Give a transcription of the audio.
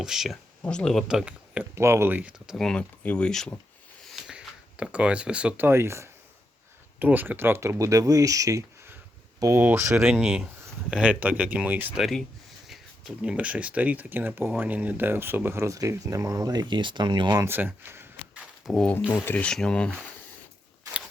Товще. Можливо, так як плавили їх, то так воно і вийшло. Така ось висота їх. Трошки трактор буде вищий. По ширині геть так, як і мої старі. Тут ніби ще й старі такі непогані, ніде особих розривів немає, але є там нюанси по внутрішньому.